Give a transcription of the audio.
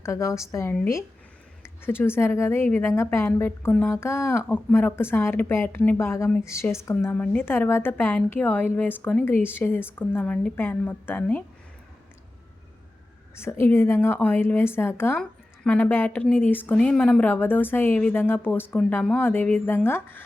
చక్కగా వస్తాయండి. సో చూసారు కదా, ఈ విధంగా ప్యాన్ పెట్టుకున్నాక మరొకసారి బ్యాటర్ని బాగా మిక్స్ చేసుకుందామండి. తర్వాత ప్యాన్కి ఆయిల్ వేసుకొని గ్రీస్ చేసేసుకుందామండి ప్యాన్ మొత్తాన్ని. సో ఈ విధంగా ఆయిల్ వేసాక మన బ్యాటర్ని తీసుకుని మనం రవ్వ దోశ ఏ విధంగా పోసుకుంటామో అదే విధంగా.